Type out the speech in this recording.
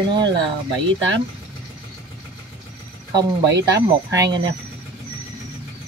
Nó là 78 07812 nha anh em.